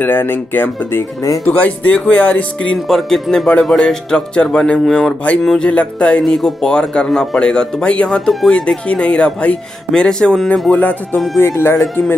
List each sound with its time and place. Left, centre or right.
0.0 s speech: left
2.9 s speech: centre
10.7 s speech: centre
11.3 s speech: left